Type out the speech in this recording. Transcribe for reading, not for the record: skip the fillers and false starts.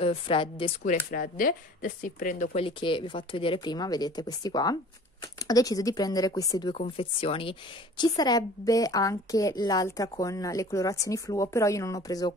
fredde, scure e fredde. Adesso vi prendo quelli che vi ho fatto vedere prima, vedete questi qua. Ho deciso di prendere queste due confezioni. Ci sarebbe anche l'altra con le colorazioni fluo, però io non ho preso.